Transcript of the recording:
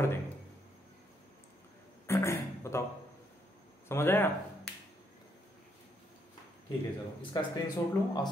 देंगे। बताओ समझ आया? ठीक है, चलो इसका स्क्रीनशॉट लो।